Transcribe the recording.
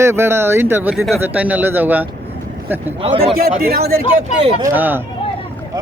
বেড়া ইন্টারভিউ দিতেছে, টাইনা লয়ে যাও গা। আমাদের ক্যাপ্টেন, আমাদের ক্যাপ্টেন। হ্যাঁ।